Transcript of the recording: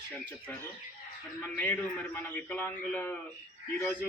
విషయాలు చెప్పారు. మరి మన నేడు మరి మన వికలాంగుల ఈరోజు.